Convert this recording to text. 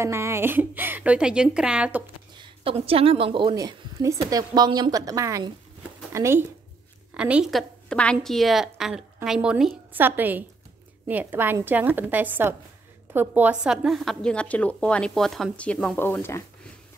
ណែដូចថាយើងក្រាលទុកអញ្ចឹងបងប្អូននេះសិតតែបងខ្ញុំគាត់ត្បាញអានេះគាត់ត្បាញជាថ្ងៃមុននេះសុទ្ធទេនេះត្បាញអញ្ចឹងប៉ុន្តែសុទ្ធធ្វើពណ៌សុទ្ធណាអត់យើងអត់ជ្រលក់ពណ៌នេះពណ៌ធម្មជាតិបងប្អូនចា។